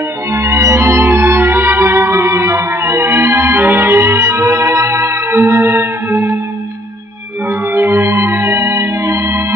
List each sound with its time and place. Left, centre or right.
0.3 s music: right
7.7 s organ: right